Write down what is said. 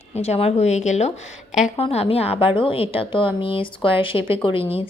এই যে আমার হয়ে গেল। এখন আমি আবারও এটা তো আমি স্কোয়ার শেপে করে।